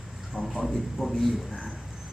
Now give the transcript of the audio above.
ของอิฐพวกนี้อยู่นะฮะ